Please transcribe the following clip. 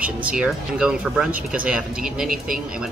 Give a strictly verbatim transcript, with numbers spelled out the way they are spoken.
Here. I'm going for brunch because I haven't eaten anything. I went